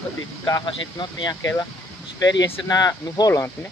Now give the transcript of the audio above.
Teve carro, a gente não tem aquela experiência no volante, né?